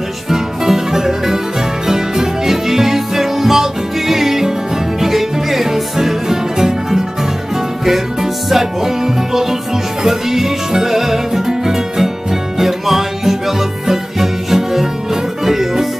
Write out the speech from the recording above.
Nas vistas e dizer mal de ti ninguém pense. Quero que saibam todos os fadistas que a mais bela fadista me pertence.